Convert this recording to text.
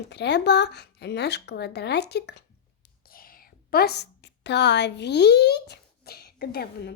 Треба на наш квадратик поставить. Де воно?